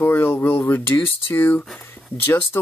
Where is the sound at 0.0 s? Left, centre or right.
Left.